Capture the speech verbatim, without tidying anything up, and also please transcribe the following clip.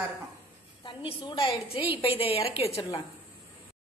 இருக்கும். தண்ணி சூடாயிடுச்சு. இப்போ இதை இறக்கி வச்சிடலாம்.